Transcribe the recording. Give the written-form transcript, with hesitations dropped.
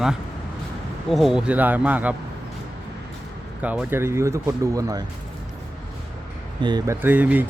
นะ โอ้โห เสียดายมากครับ กะว่าจะรีวิวให้ทุกคนดูกันหน่อย นี่แบตเตอรี่มี